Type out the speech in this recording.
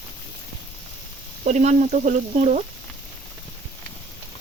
পরিমাণ মতো হলুদ গুঁড়ো।